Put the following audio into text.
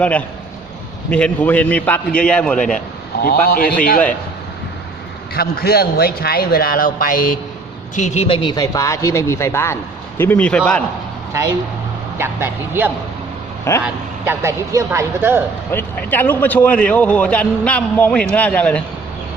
บ้างเนี่ย มีเห็นผมเห็นมีปลั๊กเยอะแยะหมดเลยเนี่ยมีปลั๊ก AC ด้วย ทำเครื่องไว้ใช้เวลาเราไป ที่ที่ไม่มีไฟฟ้าที่ไม่มีไฟบ้าน ที่ไม่มีไฟบ้าน ใช้ จากแบตลิเธียม ฮะ ผ่านจากแบตลิเธียมผ่านอินเวอร์เตอร์ เฮ้ยอาจารย์ลุกมาโชว์หน่อยดิโอ้โหอาจารย์หน้ามองไม่เห็นหน้าอาจารย์เลยเนี่ย